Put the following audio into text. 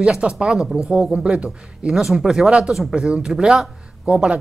Ya estás pagando por un juego completo y no es un precio barato, es un precio de un triple A, como para